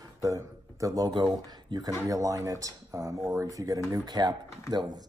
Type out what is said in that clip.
The logo, you can realign it, or if you get a new cap, they'll